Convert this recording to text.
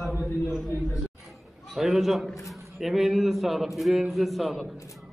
Sayın Hocam, emeğinize sağlık, yüreğinize sağlık.